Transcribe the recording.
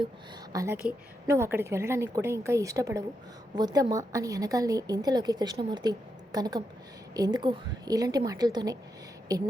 అలాగే నువ్వు అక్కడికి వెళ్ళడానికి కూడా ఇంకా ఇష్టపడవు, వద్దమ్మా అని అనగానే ఇంతలోకి కృష్ణమూర్తి, కనకం ఎందుకు ఇలాంటి మాటలతోనే ఎన్నో.